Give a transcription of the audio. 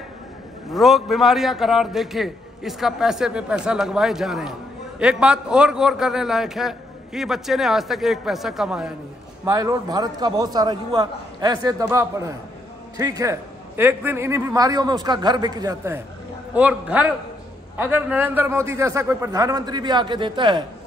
रोग बीमारियां करार देके इसका पैसे पे पैसा लगवाए जा रहे हैं। एक बात और गौर करने लायक है कि बच्चे ने आज तक एक पैसा कमाया नहीं है। My Lord, Bharat का बहुत सारा युवा ऐसे दबा पड़ा है। ठीक है, एक दिन इन्हीं बीमारियों में उसका घर बिक जाता है और घर अगर नरेंद्र मोदी जैसा कोई प्रधानमंत्री भी आके देता है।